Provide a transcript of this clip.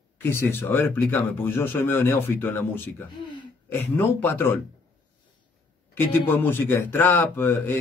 ¿Qué es eso? A ver, explícame, porque yo soy medio neófito en la música. Snow Patrol. ¿Qué tipo de música es? ¿Trap?